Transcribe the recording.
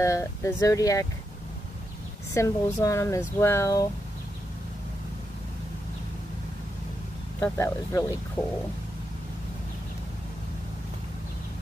The zodiac symbols on them as well. Thought that was really cool.